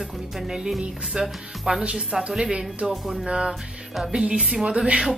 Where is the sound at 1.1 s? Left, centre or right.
Right.